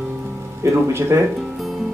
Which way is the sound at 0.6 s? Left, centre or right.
Right.